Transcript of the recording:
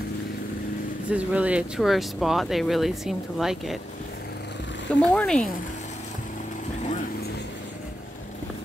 This is really a tourist spot. They really seem to like it. Good morning. Good morning.